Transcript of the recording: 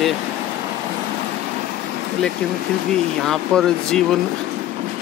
लेकिन फिर भी यहाँ पर जीवन।